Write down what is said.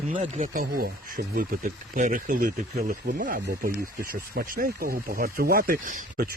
Не для того, щоб випити, перехилити келих вина або поїсти щось смачненького, погарчувати.